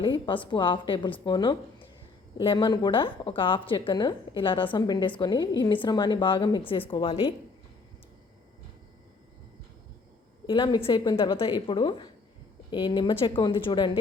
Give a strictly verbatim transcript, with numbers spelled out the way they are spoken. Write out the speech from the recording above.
పసుపు half table spoon, lemon కూడా ఒక హాఫ్ చెక్కను ఇలా రసం పిండేసుకొని ఈ మిశ్రమాన్ని బాగా మిక్స్ చేసుకోవాలి. ఇలా మిక్స్ అయిపోయిన తర్వాత ఇప్పుడు ఈ నిమ్మ చెక్క ఉంది చూడండి.